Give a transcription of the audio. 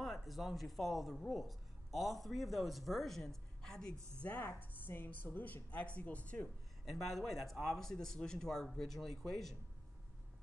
As long as you follow the rules. All three of those versions had the exact same solution, x equals 2. And by the way, that's obviously the solution to our original equation.